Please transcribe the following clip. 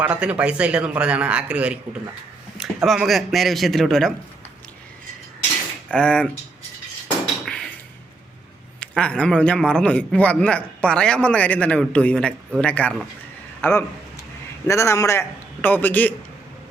പടത്തിന് പൈസ ഇല്ലെന്നും പറഞ്ഞാണ് ആക്രി വാരി കൂട്ടുന്നത്. അപ്പോൾ നമുക്ക് നേരെ വിഷയത്തിലോട്ട് വരാം. ഞാൻ മറന്നുപോയി, പറയാൻ വന്ന കാര്യം തന്നെ വിട്ടുപോയി ഇവനെ കാരണം. അപ്പം ഇന്നത്തെ നമ്മുടെ ടോപ്പിക്ക്.